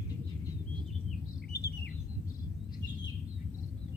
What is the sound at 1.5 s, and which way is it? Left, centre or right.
Bird, left.